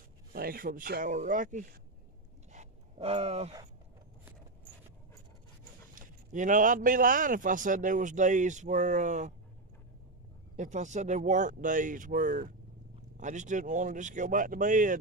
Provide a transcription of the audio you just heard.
Thanks for the shower, Rocky. You know, I'd be lying if I said there was days where, if I said there weren't days where I just didn't want to just go back to bed.